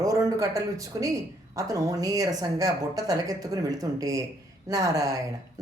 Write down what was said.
రెండు కట్టలు ఇచ్చుకుని అతను నీరసంగా బుట్ట తలకెత్తుకుని వెళుతుంటే, నారాయణ.